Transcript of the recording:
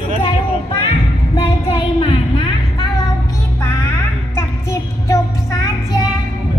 Juga lupa bagaimana kalau kita cap cip cup saja.